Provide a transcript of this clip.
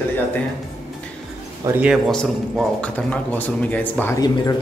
चले जाते हैं। और ये है वॉशरूम, वाह खतरनाक वॉशरूम है गाइस। बाहर ये मिरर।